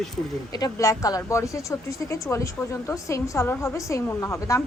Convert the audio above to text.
এটা black colour, body size 36 থেকে 44 পর্যন্ত, সেম সালোয়ার হবে, সেম ওড়না হবে। দাম।